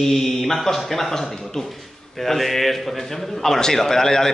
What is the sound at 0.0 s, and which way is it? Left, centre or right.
A man's voice, centre.